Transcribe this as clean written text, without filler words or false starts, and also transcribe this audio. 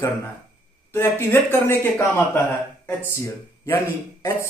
करना है। तो एक्टिवेट करने के काम आता है HCl, यानी।